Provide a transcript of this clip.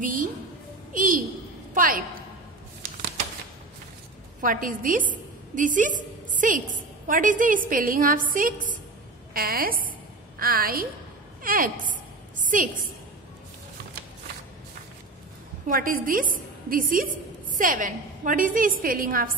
V E 5. What is this? This is 6. What is the spelling of 6? S I X 6. What is this? This is 7. What is the spelling of